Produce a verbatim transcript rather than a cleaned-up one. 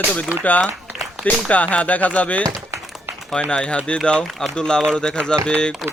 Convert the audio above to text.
তবে দুটা, তিনটা, হ্যাঁ দেখা যাবে, হয় নাই, হ্যাঁ দিয়ে দাও আব্দুল্লাহ, আবারও দেখা যাবে।